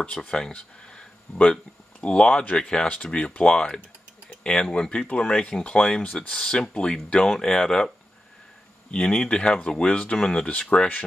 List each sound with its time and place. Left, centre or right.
0.0 s speech: centre
8.9 s speech: centre
10.1 s speech: centre